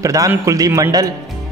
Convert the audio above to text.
Pradhan Kuldeep Mandal.